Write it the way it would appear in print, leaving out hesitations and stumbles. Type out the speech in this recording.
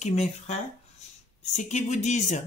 Qui m'effraie, c'est qu'ils vous disent.